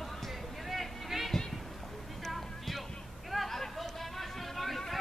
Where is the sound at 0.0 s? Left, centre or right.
Centre.